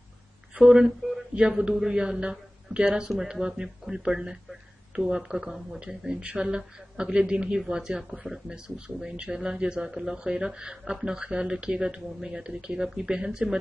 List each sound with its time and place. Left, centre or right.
0.7 s speech: centre
1.3 s speech: centre